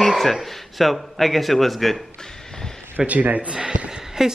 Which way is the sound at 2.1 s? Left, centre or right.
Centre.